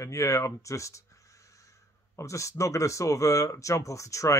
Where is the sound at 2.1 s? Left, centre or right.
Left.